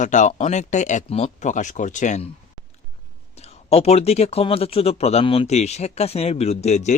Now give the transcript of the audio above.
অনেকটাই একমত প্রকাশ করছেন। অপরদিকে ক্ষমতাচ্যুত প্রধানমন্ত্রী শেখ হাসিনার বিরুদ্ধে যে